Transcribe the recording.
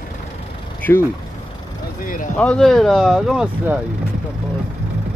Ciao. Buonasera. Buonasera, come stai? Tutto a posto.